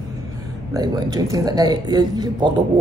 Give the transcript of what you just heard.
They won't drink things like that. You bottle of